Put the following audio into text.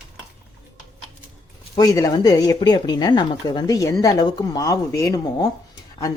இப்போ இதில் வந்து எப்படி அப்படின்னா, நமக்கு வந்து எந்த அளவுக்கு மாவு வேணுமோ அந்த